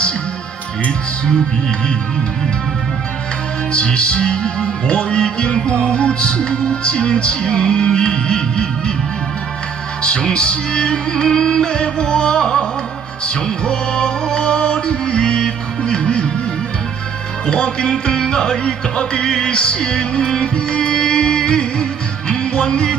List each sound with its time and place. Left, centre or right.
3.7 s music: left
10.0 s music: left
13.7 s music: left
17.5 s music: left